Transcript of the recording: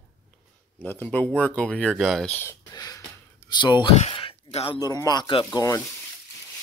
Nothing but work over here, guys. So, got a little mock-up going.